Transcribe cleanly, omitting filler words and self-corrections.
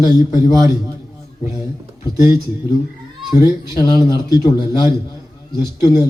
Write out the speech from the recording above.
ഈ പരിപാടി ഇവിടെ പ്രത്യേകിച്ച് ഒരു ചെറിയ ക്ഷണമാണ് നടത്തിയിട്ടുള്ളൂ. എല്ലാവരും ജസ്റ്റ് ഒന്ന്.